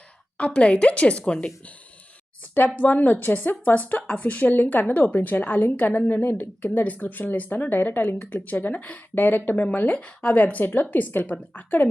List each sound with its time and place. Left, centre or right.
0.3 s speech: left
2.4 s speech: left
6.2 s speech: left
6.8 s speech: left